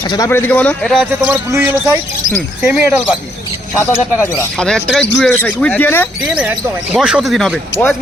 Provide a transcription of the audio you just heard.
আচ্ছা, তারপরে এদিকে বলো। এটা আছে তোমার blue yellow side, semi adult পাখি, 7,000 টাকা জোড়া। 7,000 টাকায় blue yellow side with DNA? DNA, একদম একদম। বয়স কতদিন হবে? বয়স।